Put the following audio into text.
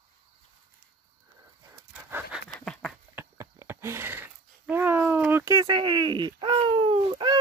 Oh, Kissy! Oh, oh!